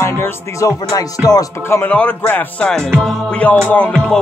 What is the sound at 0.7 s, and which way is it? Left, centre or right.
Music, left.